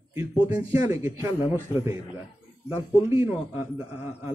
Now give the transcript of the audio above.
Il potenziale che c'ha la nostra terra, dal Pollino a